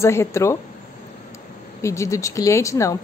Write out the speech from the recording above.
Retrô. Pedido de cliente não.